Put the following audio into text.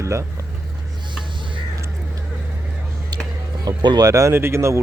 അപ്പോൾ വരാനിരിക്കുന്ന.